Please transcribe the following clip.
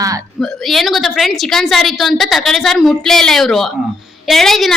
ಏನು ಗೊತ್ತಾ friend, chicken ಸಾರು ಇತ್ತು ಅಂತ ತರಕಾರಿ ಸಾರು ಮುಟ್ಲೇ ಇಲ್ಲ ಇವರು. ಎರಡೇ ದಿನ.